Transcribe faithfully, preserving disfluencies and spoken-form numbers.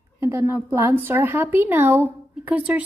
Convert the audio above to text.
And then our plants are happy now because there's